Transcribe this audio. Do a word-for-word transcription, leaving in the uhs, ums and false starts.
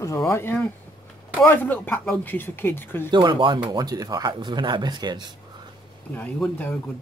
Was alright, yeah. Alright for little packed lunches for kids, because Still wouldn't buy them if I wanted if I had, was running out of biscuits. No, you wouldn't have a good.